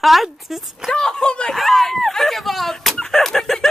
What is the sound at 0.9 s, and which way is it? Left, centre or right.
Speech, centre.